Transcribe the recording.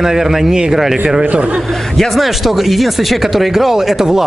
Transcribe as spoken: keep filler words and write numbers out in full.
Наверное, не играли первый тур. Я знаю, что единственный человек, который играл, это Влад.